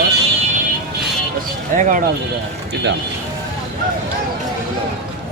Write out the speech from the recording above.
11টা। কি দাম?